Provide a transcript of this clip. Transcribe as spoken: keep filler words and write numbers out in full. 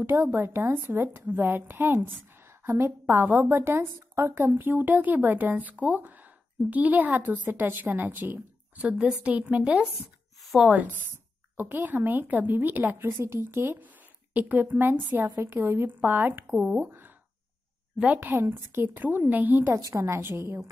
Buttons with wet hands. हमें power buttons और computer के बटन्स को गीले हाथों से टच करना चाहिए। So this statement is false. Okay, हमें कभी भी इलेक्ट्रिसिटी के इक्विपमेंट्स या फिर कोई भी पार्ट को वेट हैंड्स के थ्रू नहीं टच करना चाहिए।